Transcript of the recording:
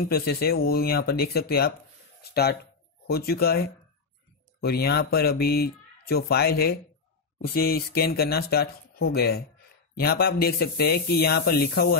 Process है वो यहाँ पर देख सकते हैं आप स्टार्ट हो चुका है और यहाँ पर अभी जो फाइल है उसे स्कैन करना स्टार्ट हो गया है। यहाँ पर आप देख सकते हैं कि यहाँ पर लिखा हुआ।